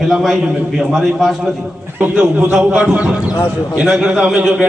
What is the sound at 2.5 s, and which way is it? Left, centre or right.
A man's voice, centre.